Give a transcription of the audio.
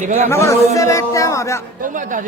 ဒီဘက်က မကတော့7တန်းပါဗျ။ သုံးမှတ်တာ။